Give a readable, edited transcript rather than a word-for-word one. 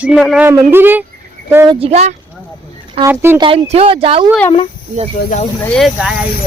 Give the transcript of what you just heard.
માના મંદિરે. તો જીગા, આરતી ટાઈમ થયો, જાવું હોય હમણાં. એટલે તો જાવું નહીં, ગાય આવી.